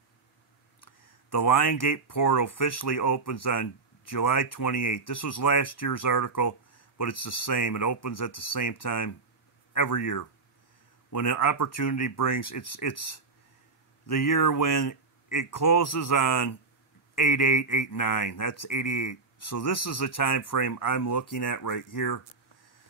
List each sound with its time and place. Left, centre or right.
0.8 s speech: left